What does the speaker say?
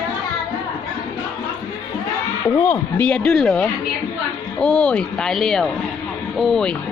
โอ้ เบียร์ด้วยเหรอ โอ้ย ตายแล้ว โอ้ย